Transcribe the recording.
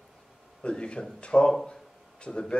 that you can talk to the